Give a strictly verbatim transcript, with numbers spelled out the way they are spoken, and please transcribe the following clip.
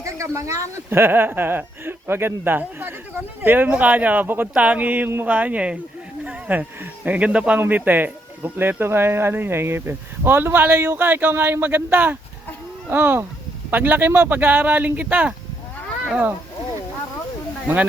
Kagamangan. Maganda. Tingnan yung mukha niya, bukod tangi yung mukha niya eh. Ang ganda pang umiti. Kumpleto nga yung ano niya, yung ngipin. Oh, lumalayo ka, ikaw nga yung maganda. Oh, paglaki mo, pag-aaralin kita. Oh. Mga